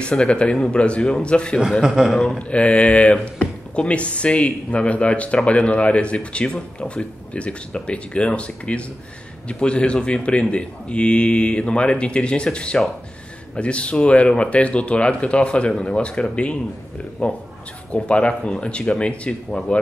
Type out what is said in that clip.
Santa Catarina no Brasil é um desafio, né? Então, comecei, na verdade, trabalhando na área executiva, então fui executivo da Perdigão, Cecrisa. Depois eu resolvi empreender, e numa área de inteligência artificial. Mas isso era uma tese de doutorado que eu estava fazendo, um negócio que era bem... Bom, se comparar com antigamente com agora,